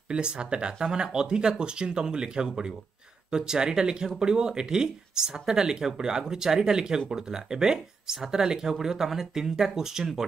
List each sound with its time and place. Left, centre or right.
0.1 s speech: right